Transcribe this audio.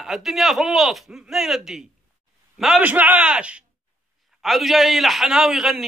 الدنيا في اللطف، منين ادي؟ ما بش معاش. عادو جاي يلحنها ويغني.